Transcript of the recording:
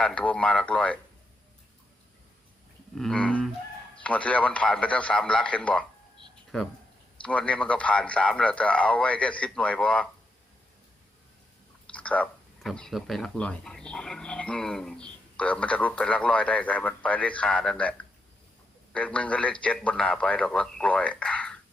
านที่ผมมาหลักร้อย อืม งวดที่แล้วมันผ่านไปตั้งสามหลักเห็นบอก ครับ งวดนี้มันก็ผ่านสามแล้วแต่เอาไว้แค่10หน่วยพอ ครับ ครับเพื่อไปหลักร้อย เผื่อมันจะรุดไปหลักร้อยได้ก็ให้มันไปเลขห้านั่นแหละเลขหนึ่งก็เลขเจ็ดบนหน้าไปดอกหลักร้อย